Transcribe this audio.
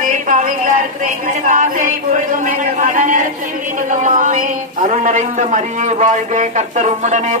பாவிகளா இருக்கிற எங்களுக்காக இப்பொழுதும் எங்கள் மரண நேரத்திலும் வேண்டிக் கொள்ளும். ஆமென். அருள் நிறைந்த மரியே வாழ்க, கர்த்தர் உம்முடனே.